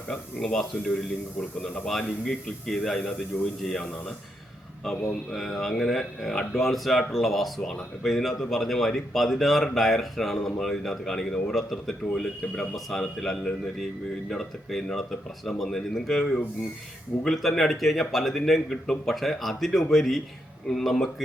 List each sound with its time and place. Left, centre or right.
0.1 s speech: centre
0.5 s speech: centre
4.9 s speech: centre